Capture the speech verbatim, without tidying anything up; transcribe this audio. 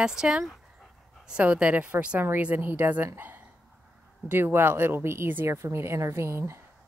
Test him so that if for some reason he doesn't do well, it will be easier for me to intervene.